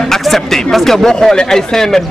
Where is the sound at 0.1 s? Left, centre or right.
Centre.